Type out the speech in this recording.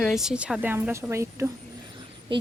রয়েছি ছাদে আমরা সবাই একটু। এই।